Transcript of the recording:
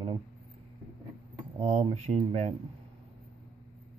All machine bent.